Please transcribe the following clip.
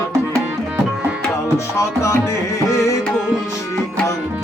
কাল সকালে কলসি।